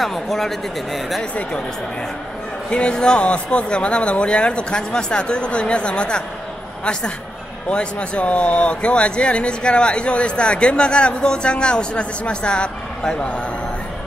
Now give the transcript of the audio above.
も来られててね、大盛況でしたね。姫路のスポーツがまだまだ盛り上がると感じました。ということで皆さんまた明日お会いしましょう。今日は JR 姫路からは以上でした。現場からぶどうちゃんがお知らせしました。バイバーイ。